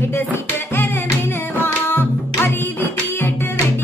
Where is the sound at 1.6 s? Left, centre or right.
Left.